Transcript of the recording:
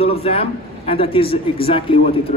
Of them, and that is exactly what it.